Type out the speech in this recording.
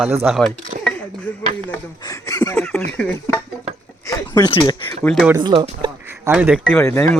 ভালো যা হয়। উল্টে উল্টে পড়েছিল, আমি দেখতে পারি না। আমি।